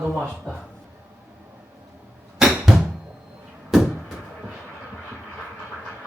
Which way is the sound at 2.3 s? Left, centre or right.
Centre.